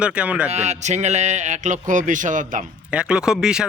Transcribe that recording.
দর কেমন রাখবেন? সিঙ্গেলে 1,20,000 দাম। 1,20,000।